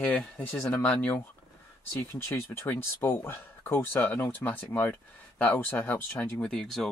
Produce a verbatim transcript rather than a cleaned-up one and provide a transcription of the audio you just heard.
Here, this isn't a manual, so you can choose between sport, Corsa and automatic mode. That also helps changing with the exhaust.